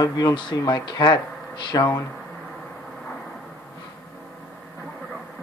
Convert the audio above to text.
You don't see my cat shown.